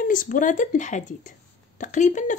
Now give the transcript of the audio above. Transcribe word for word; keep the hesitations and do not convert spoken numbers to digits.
مس برادة الحديد، تقريبا.